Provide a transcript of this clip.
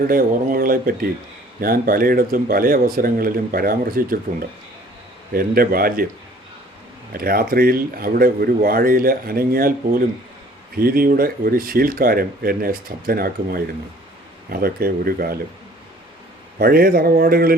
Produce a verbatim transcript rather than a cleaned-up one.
ഓർമ്മകളെപ്പറ്റി ഞാൻ പലയിടത്തും പല അവസരങ്ങളിലും പരാമർശിച്ചിട്ടുണ്ട്. എന്റെ ബാല്യം. രാത്രിയിൽ അവിടെ ഒരു വാഴയില അനങ്ങിയാൽ പോലും ഭീതിയുടെ ഒരു ശീൽക്കാരം എന്നെ സ്തബ്ധനാക്കുമായിരുന്നു. അതൊക്കെ ഒരു കാലം. പഴയ തറവാടുകളിൽ.